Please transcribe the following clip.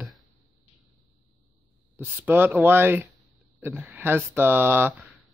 The spurt away. It has the